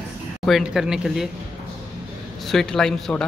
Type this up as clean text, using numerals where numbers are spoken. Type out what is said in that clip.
को एंड करने के लिए sweet lime soda.